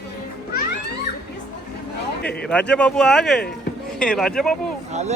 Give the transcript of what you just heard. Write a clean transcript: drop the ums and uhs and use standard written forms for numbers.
राजे बाबू आ गए, राजे बाबू.